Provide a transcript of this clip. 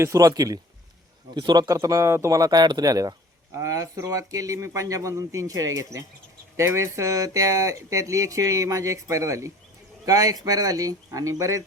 सुरुवात केली, ती सुरुवात करताना तुम्हाला काय अडचणी आल्या का? सुरुवात केली मी पंजाबमधून तीन शेळ्या घेतल्या. त्यावेळेस त्यातली एक शेळी माझी एक्सपायर झाली. का एक्सपायर झाली आणि बरेच.